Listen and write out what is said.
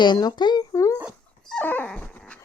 Okay? Hmm?